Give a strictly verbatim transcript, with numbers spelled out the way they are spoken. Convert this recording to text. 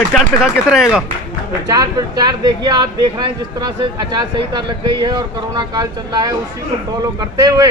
प्रचार प्रसार कैसे रहेगा? प्रचार प्रचार देखिए, आप देख रहे हैं जिस तरह से आचार संहिता लग गई है और कोरोना काल चल रहा है, उसी को फॉलो करते हुए।